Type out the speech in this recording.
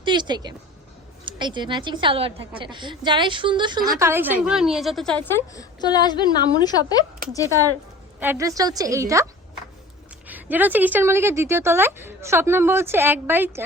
30 থেকে। এই যে ম্যাচিং সালোয়ার থাকছে। যারা এই সুন্দর সুন্দর কালেকশনগুলো নিয়ে যেতে চাইছেন, চলে আসবেন মামুনি শপে, যেটার অ্যাড্রেসটা হচ্ছে এইটা, যেটা হচ্ছে ইস্টার্ন মল্লিকের দ্বিতীয় তলায়। শপ নম্বর হচ্ছে 1/